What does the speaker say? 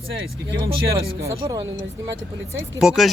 Поліцейських, я вам ще раз повторюю, кажу. Заборонено знімати поліцейських. Покажіть.